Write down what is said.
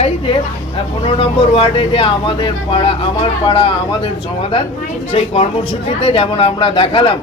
যে 15 নম্বর ওয়ার্ডে যে আমাদের পাড়া, আমার পাড়া আমাদের সমাধান, সেই কর্মসূচিতে যেমন আমরা দেখালাম।